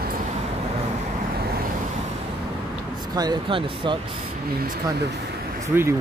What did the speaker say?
It kind of sucks. I mean, it's really